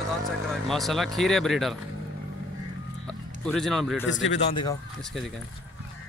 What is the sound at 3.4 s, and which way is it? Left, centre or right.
Speech, centre.